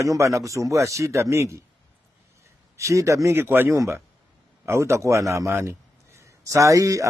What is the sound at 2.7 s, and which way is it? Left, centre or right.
Speech, right.